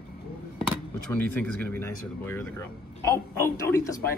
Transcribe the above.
Which one do you think is going to be nicer, the boy or the girl? Oh, don't eat the spider.